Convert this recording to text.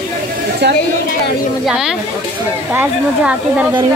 मुझे आके इधर गर्मी।